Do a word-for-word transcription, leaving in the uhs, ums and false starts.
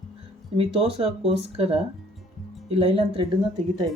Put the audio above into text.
ನಿಮಗೆ ತೋರ್ಸೋಕ್ಕೋಸ್ಕರ ಈ ಲೈಲನ್ ಥ್ರೆಡ್ಡನ್ನು ತೆಗಿತಾ ಇದ್ದೀನಿ.